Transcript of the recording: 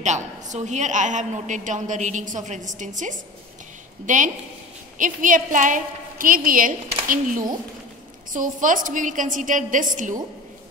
Down. So here I have noted down the readings of resistances. Then if we apply KVL in loop, so first we will consider this loop.